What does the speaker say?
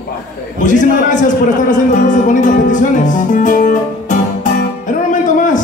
Muchísimas gracias por estar haciendo todas esas bonitas peticiones. En un momento más.